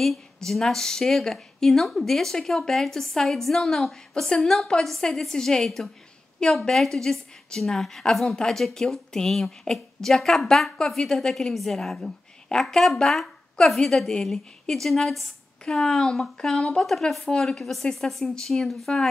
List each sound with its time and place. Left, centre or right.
0.0 s a woman's voice: centre